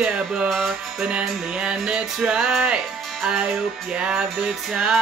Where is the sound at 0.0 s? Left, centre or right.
Centre.